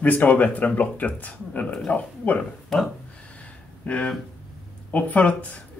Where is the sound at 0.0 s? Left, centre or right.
Left.